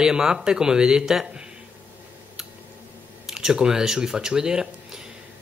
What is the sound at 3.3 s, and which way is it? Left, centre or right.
Speech, centre.